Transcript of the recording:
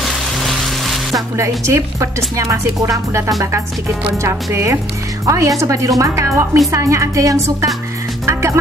Setelah Bunda icip, pedesnya masih kurang, Bunda tambahkan sedikit bon cabe. Oh ya sobat di rumah, kalau misalnya ada yang suka agak